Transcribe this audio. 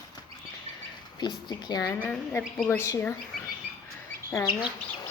Pislik yani. Hep bulaşıyor. Yani.